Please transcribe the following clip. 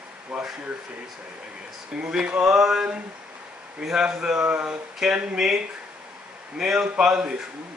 Wash your face, I guess. Moving on, we have the Canmake nail polish. Ooh.